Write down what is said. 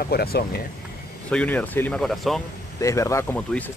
Corazón, ¿eh? Soy Universidad de Lima Corazón. Es verdad, como tú dices,